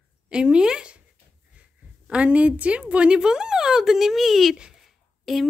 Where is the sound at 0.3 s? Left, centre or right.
Centre.